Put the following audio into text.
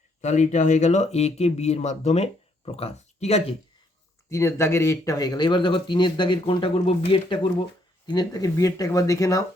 তাহলে এটা হয়ে গেল এ কে বি এর মাধ্যমে প্রকাশ, ঠিক আছে? তিনের দাগের এরটা হয়ে গেল। এবার দেখো তিনের দাগের কোনটা করবো, বি এরটা করবো। তিনের দাগের বি এরটা একবার দেখে নাও।